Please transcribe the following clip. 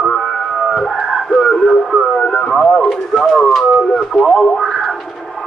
9h, 10h le soir.